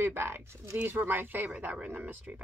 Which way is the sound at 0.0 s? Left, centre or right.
Right.